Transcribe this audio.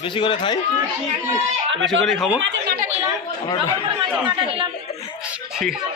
বেশি করে খাই, বেশি করেই খাবো। ঠিক।